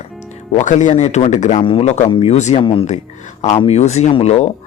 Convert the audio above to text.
ఒకలి అనేటువంటి గ్రామంలో ఒక మ్యూజియం ఉంది. ఆ మ్యూజియంలో